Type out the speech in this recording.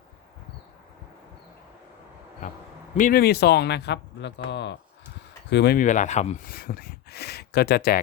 ครับมีดไม่มีซองนะครับ แล้วก็ คือไม่มีเวลาทำ ก็จะแจก